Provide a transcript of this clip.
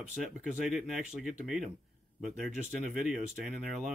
Upset because they didn't actually get to meet him, but they're just in a video standing there alone.